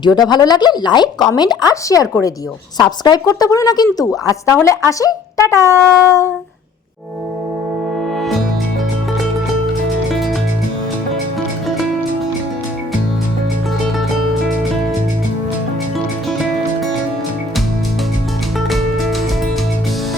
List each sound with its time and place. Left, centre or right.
0.2 s speech: centre
18.7 s music: centre